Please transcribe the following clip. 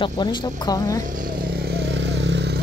Rau quav nws tsis tau khov na.